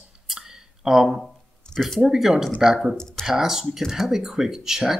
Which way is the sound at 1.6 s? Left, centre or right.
Centre.